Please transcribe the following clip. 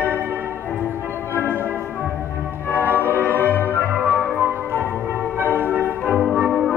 (no speech)